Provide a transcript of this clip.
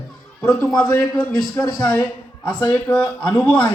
परंतु माझा एक निष्कर्ष आहे, असा एक अनुभव आहे.